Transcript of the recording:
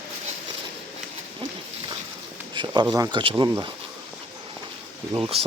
Şu aradan kaçalım da. Yolu kısa.